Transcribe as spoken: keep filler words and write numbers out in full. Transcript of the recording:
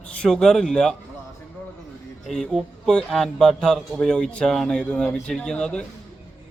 Sugar ഇല്ല. ഈ ഉപ്പ് ആൻഡ് ബട്ടർ ഉപയോഗിച്ചാണ് ഇത് നിർമ്മിച്ചിരിക്കുന്നത്.